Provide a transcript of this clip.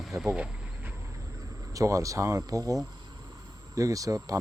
해보고 조갈 상황을 보고 여기서 밤.